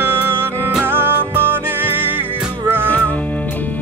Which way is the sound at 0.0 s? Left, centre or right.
Right.